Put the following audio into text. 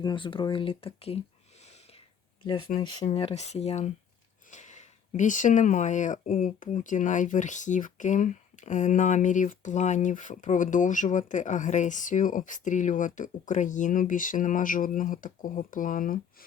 Зброю, літаки для знищення росіян. Більше немає у Путіна і верхівки намірів, планів продовжувати агресію, обстрілювати Україну. Більше нема жодного такого плану.